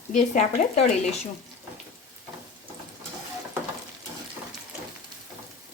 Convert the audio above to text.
ગેસે આપણે તળી લઈશું.